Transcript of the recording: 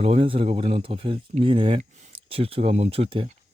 로맨스라고 부르는 도파민의 질주가 멈출 때.